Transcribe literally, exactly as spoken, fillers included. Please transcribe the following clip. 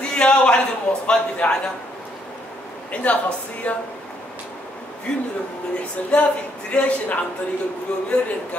دي واحدة المواصفات بتاعتها، عندها خاصية في انه لما يحصل لها filtration عن طريق ال glomerular.